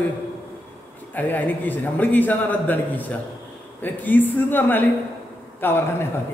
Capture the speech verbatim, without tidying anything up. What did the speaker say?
അത് അതിന് കീശ. നമ്മൾ കീശ എന്ന് പറഞ്ഞാൽ ഇതാണ് കീശ. പിന്നെ കീസ് എന്ന് പറഞ്ഞാൽ കവർ തന്നെ.